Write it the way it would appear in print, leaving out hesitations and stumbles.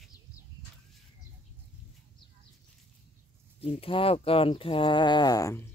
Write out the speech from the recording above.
กินข้าวก่อนค่ะ